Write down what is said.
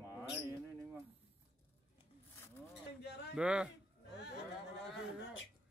Main ini mah. Dah.